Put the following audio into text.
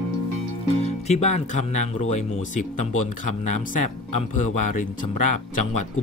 ที่บ้านคำนางรวยหมู่ 10 ตำบลคำน้ำแซบ อำเภอวารินชำราบ จังหวัดอุ